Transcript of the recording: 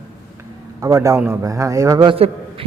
আবার ডাউন হবে। হ্যাঁ, এইভাবে হচ্ছে।